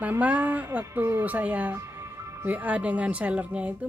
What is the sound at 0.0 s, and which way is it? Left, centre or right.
Speech, right.